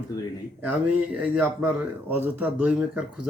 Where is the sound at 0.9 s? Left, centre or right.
Centre.